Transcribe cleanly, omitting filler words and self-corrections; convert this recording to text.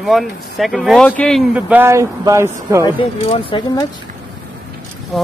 We won second match. Walking the bicycle. I think we won second match.